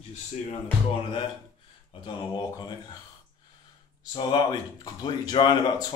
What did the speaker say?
You see around the corner there, I don't want to walk on it. So that'll be completely dry in about